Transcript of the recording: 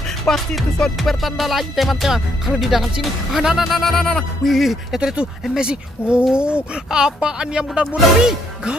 Pasti itu suatu pertanda lagi teman-teman. Kalau di dalam sini, nah. Wih, itu amazing. Oh, apaan yang benar-benar? Wih,